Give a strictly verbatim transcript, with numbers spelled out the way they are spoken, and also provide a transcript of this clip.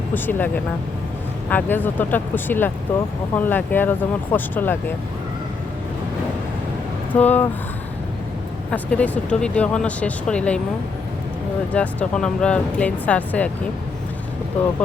খুশি লাগে না। আগে যতটা খুশি লাগতো, এখন লাগে আরও যেমন কষ্ট লাগে। তো আজকের এই ছোট্ট ভিডিও এখন শেষ করিলাইমু। জাস্ট এখন আমরা প্লেন ছাড়ছে আর কি। তো।